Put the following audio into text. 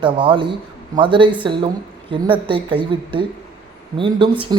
வாலி மதுரை செல்லும் எண்ணத்தைக் கைவிட்டு மீண்டும்.